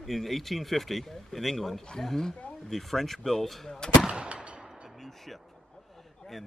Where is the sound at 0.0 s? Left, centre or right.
Centre.